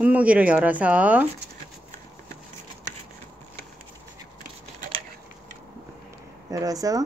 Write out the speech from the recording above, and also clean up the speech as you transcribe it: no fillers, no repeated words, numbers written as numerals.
분무기를 열어서.